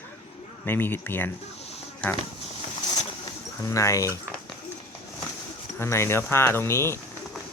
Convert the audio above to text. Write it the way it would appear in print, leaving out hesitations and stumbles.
ไม่มีผิดเพี้ยน ครับ ข้างในเนื้อผ้าตรงนี้